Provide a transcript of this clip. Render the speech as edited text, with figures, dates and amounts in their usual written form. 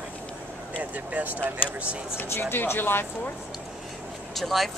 They have the best I've ever seen since Did you do July 4th? July.